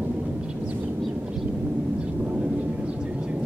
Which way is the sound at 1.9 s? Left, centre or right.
Right.